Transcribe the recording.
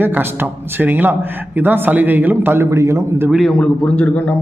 கஷ்டம். சரிங்களா? இதுதான் சலுகைகளும் தள்ளுபடிகளும். இந்த வீடியோ உங்களுக்கு புரிஞ்சிருக்கும்.